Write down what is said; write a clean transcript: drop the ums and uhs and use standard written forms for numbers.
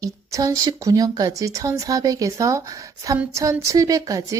2019년까지 1,400에서 3,700까지.